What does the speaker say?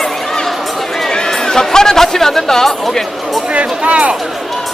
자, 팔은 다치면 안 된다. 오케이. 오케이, 좋다.